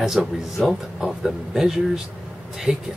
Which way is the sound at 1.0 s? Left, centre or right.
Centre.